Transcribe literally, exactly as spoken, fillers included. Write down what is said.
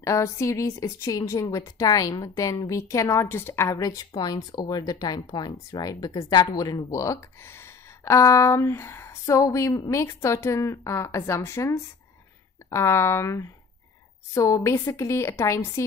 uh, series is changing with time, then we cannot just average points over the time points, right? Because that wouldn't work. Um, so we make certain uh, assumptions. Um, so basically a time series